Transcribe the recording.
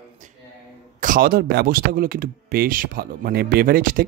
খাওয়া দাওয়ার ব্যবস্থাগুলো কিন্তু বেশ ভালো, মানে বেভারেজ থেকে।